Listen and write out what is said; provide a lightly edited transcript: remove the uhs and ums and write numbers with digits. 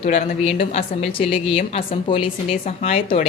തുടർന്ന് വീണ്ടും അസമിൽ ചെല്ലുകയും അസം പോലീസിന്റെ സഹായത്തോടെ.